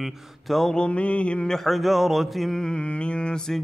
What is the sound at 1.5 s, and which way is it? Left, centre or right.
Speech, centre.